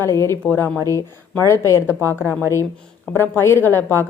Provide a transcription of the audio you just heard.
மேலே ஏறி போகிற மாதிரி, மழை பெய்யறதை பார்க்குற மாதிரி, அப்புறம் பயிர்களை பார்க்குற.